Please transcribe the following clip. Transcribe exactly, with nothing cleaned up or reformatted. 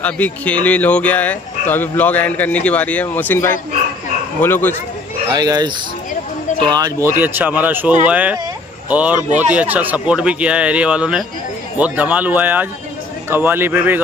अभी खेल वेल हो गया है तो अभी ब्लॉग एंड करने की बारी है। मोहसिन भाई बोलो कुछ। हाय गाइस, तो आज बहुत ही अच्छा हमारा शो हुआ है और बहुत ही अच्छा सपोर्ट भी किया है एरिया वालों ने, बहुत धमाल हुआ है आज कव्वाली पे भी।